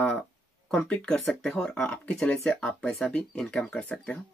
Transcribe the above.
Complete कर सकते हो और आपके चैनल से आप पैसा भी इनकम कर सकते हो।